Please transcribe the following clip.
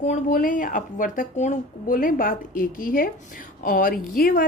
कोण बोलें या अपवर्तक कोण बोलें, बात एक ही है। और ये वाले।